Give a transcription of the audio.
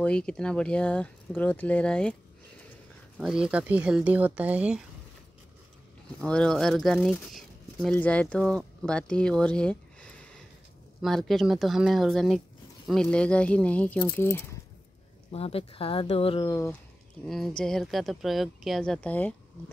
वही कितना बढ़िया ग्रोथ ले रहा है और ये काफ़ी हेल्दी होता है। और ऑर्गेनिक मिल जाए तो बात ही और है। मार्केट में तो हमें ऑर्गेनिक मिलेगा ही नहीं, क्योंकि वहाँ पे खाद और जहर का तो प्रयोग किया जाता है।